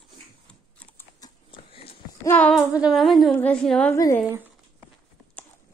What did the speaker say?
No, ho fatto veramente un casino, va a vedere.